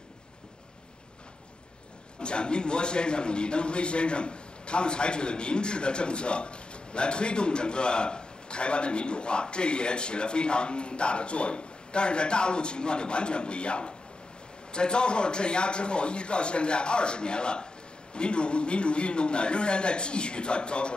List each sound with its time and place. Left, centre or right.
2.1 s a man's voice: left